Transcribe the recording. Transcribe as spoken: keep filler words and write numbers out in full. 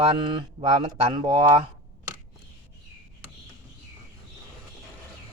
อนว่ามันตันบ่